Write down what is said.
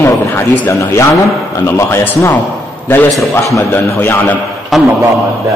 عمر في الحديث لأنه يعلم أن الله يسمعه. لا يسرق أحمد لأنه يعلم أن الله لا.